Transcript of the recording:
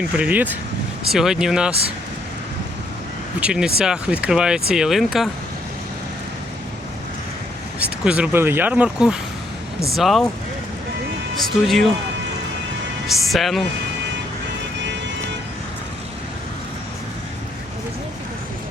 Привіт! Сьогодні в нас у Чернівцях відкривається ялинка. Ось таку зробили ярмарку, зал, студію, сцену.